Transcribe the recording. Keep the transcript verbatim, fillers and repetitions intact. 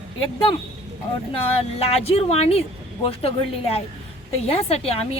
एकदम अ, न- लाजीरवाणी गोष्ट घडलेली आहे. तर ह्यासाठी आम्ही.